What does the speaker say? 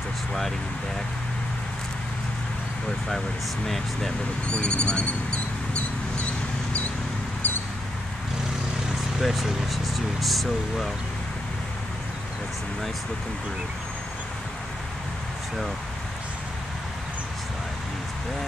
Sliding them back. Or if I were to smash that little queen mite. Especially when she's doing so well. That's a nice looking brood. So, slide these back.